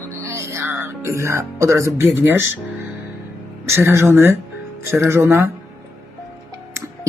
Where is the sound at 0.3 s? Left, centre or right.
Right.